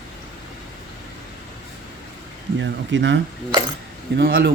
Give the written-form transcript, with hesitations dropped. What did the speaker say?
Yan, okay na? Yung mga kalugit.